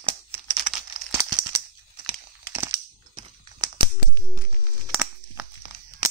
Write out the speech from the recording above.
(no speech)